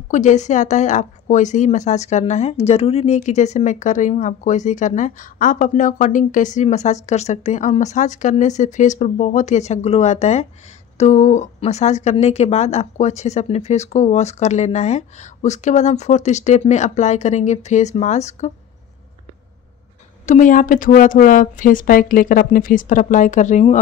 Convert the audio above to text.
आपको जैसे आता है आपको ऐसे ही मसाज करना है, ज़रूरी नहीं है कि जैसे मैं कर रही हूँ आपको ऐसे ही करना है। आप अपने अकॉर्डिंग कैसे भी मसाज कर सकते हैं और मसाज करने से फेस पर बहुत ही अच्छा ग्लो आता है। तो मसाज करने के बाद आपको अच्छे से अपने फेस को वॉश कर लेना है। उसके बाद हम फोर्थ स्टेप में अप्लाई करेंगे फेस मास्क। तो मैं यहाँ पे थोड़ा थोड़ा फेस पैक लेकर अपने फेस पर अप्लाई कर रही हूँ।